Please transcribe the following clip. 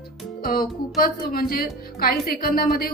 खूपच म्हणजे काही सेकंदामध्ये.